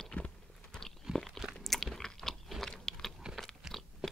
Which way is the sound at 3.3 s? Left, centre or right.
Centre.